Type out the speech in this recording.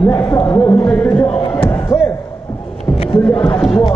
Next up, will he make the jump? Yes. Clear. To the last one.